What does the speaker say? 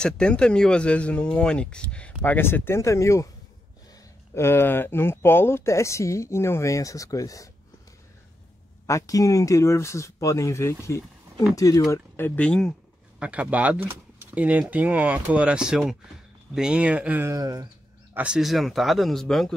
70 mil às vezes num Onix, paga 70 mil num Polo TSI e não vem essas coisas. Aqui no interior vocês podem ver que o interior é bem acabado. Ele tem uma coloração bem acinzentada nos bancos.